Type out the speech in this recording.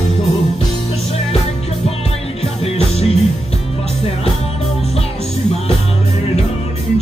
Se anche poi cadessi, basterà non farsi male, non.